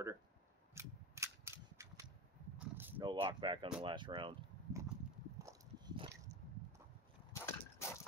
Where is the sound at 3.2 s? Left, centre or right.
Centre.